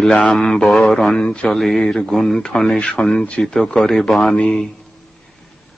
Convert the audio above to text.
নীলাম্বর অঞ্চলের গুণ্ঠনে সঞ্চিত করে বাণী।